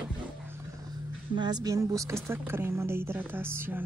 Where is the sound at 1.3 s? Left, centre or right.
Centre.